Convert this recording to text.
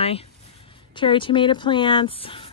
My cherry tomato plants.